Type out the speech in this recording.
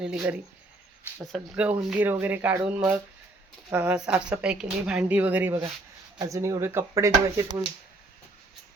आलेली घरी. मग सगळं उंदीर वगैरे काढून मग साफसफाई केली, भांडी वगैरे. बघा, अजून एवढे कपडे धुवायचे.